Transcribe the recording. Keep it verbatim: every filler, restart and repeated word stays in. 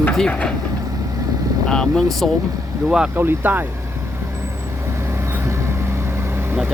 ที่ อ่าเมืองโสมหรือว่าเกาหลีใต้ น่าจะ